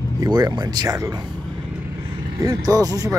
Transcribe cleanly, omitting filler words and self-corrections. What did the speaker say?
Y voy a mancharlo. Miren, todo sucio.